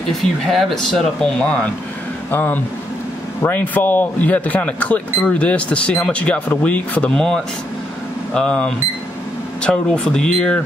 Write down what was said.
If you have it set up online. Rainfall, you have to kind of click through this to see how much you got for the week, for the month, total for the year.